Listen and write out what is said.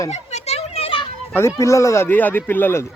అది పిల్లలది, అది పిల్లలది.